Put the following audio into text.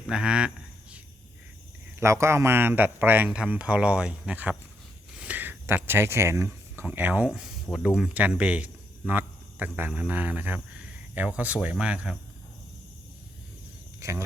นะฮะ เราก็เอามาดัดแปลงทำเพลาลอยนะครับ ตัดใช้แขนของแอลหัวดุมจานเบรกน็อตต่างๆ นานานะครับ แอลเขาสวยมากครับ แข็ง